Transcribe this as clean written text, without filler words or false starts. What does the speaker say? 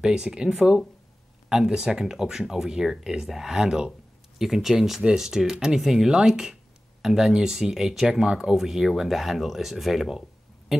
Basic info, and the second option over here is the handle. You can change this to anything you like, and then you see a check mark over here when the handle is available. In